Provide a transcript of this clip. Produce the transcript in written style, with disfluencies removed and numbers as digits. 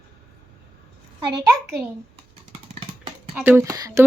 আর এটা গ্রিন। তুমি।